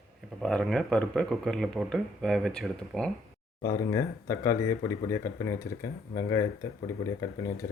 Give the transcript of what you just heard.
இப்போ பாருங்கள், பருப்பை குக்கரில் போட்டு வேக வச்சு எடுத்துப்போம். பாருங்கள், தக்காளியை பொடி பொடியாக கட் பண்ணி வச்சுருக்கேன். வெங்காயத்தை பொடி பொடியாக கட் பண்ணி வச்சுருக்கேன்.